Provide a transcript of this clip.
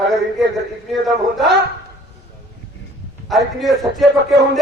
अगर इनके अंदर इतनी दम होता और इतने सच्चे पक्के होंगे।